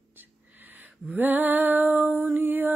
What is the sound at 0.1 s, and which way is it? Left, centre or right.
Female singing, right.